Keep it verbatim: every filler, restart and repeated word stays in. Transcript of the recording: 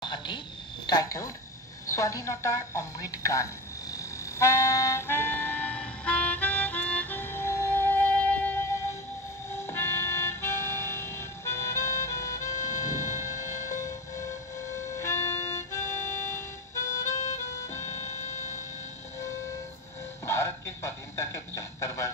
Guwahati, titled Swadhinotar Amrit Gaan. Bharat की स्वाधीनता के पचहत्तर वर्ष।